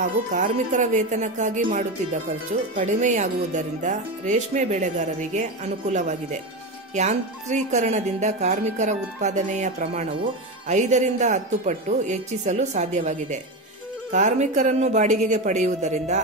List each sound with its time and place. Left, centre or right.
0.0 s speech: right